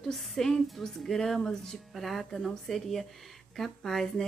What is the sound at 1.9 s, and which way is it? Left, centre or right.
A woman's voice, centre.